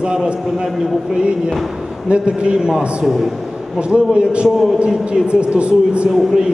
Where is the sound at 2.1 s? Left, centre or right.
Centre.